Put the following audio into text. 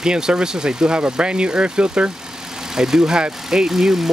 PM services, I do have a brand new air filter. I do have 8 new